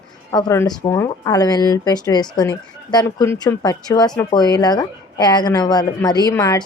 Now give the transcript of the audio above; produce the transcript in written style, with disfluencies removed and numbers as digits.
ఒక 2 స్పూన్లు అల్లం వెల్లుల్లి పేస్ట్ వేసుకొని దాన్ని కొంచెం పచ్చివాసన పోయేలాగా వేగనివ్వాలి. మరీ.